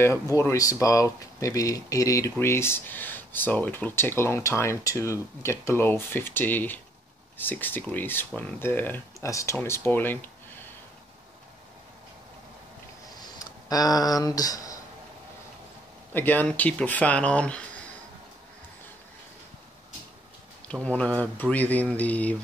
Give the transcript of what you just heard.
Water is about maybe 80 degrees, so it will take a long time to get below 56 degrees when the acetone is boiling. And again, keep your fan on. Don't want to breathe in the